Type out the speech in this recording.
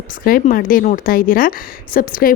Subscribe ಮಾಡದೆ ನೋಡ್ತಾ ಇದ್ದೀರಾ, ಸಬ್ಸ್ಕ್ರೈಬ್.